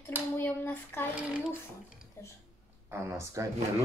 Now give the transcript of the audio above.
Które mówią na Sky i Lucy też. A na Sky? Nie,